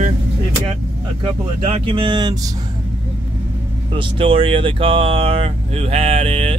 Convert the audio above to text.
They've got a couple of documents, little story of the car, who had it.